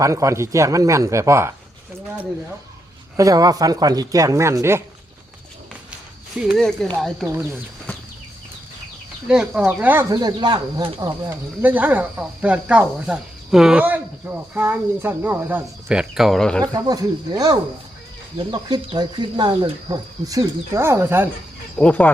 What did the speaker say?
ฝันก่อนสิแจ้งมันแม่นไปพ่อ จังว่าได้แล้ว เขาจะว่าฝันก่อนสิแจ้งแม่นเด้ ซื้อเลขได้หลายตัวนี่ เลขออกแล้ว คือเลขล่างซั่นออกแล้ว ไม่หยังอะ ออก 89 ว่าซั่น โอ้ย ออกข้ามยิงซั่นเนาะว่าซั่น 89 แล้วซั่น มันก็บ่ถืกแล้ว เดี๋ยวมาคิดไปคิดมามัน โอ้ย กูซื้ออยู่ตัวว่าซั่น โอ้ พ่อ